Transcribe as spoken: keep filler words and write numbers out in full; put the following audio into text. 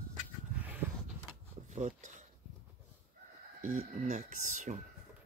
Votre inaction.